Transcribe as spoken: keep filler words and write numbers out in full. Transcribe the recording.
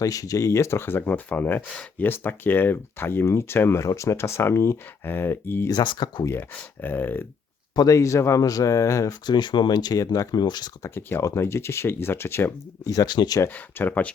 Się dzieje, jest trochę zagmatwane, jest takie tajemnicze, mroczne czasami e, i zaskakuje. E, Podejrzewam, że w którymś momencie jednak mimo wszystko, tak jak ja, odnajdziecie się i zaczniecie, i zaczniecie czerpać.